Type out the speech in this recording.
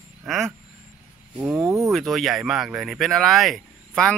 ฮะ อู้ยตัวใหญ่มากเลยนี่เป็นอะไร ฟัง